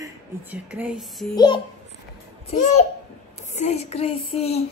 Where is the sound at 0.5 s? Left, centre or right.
Centre.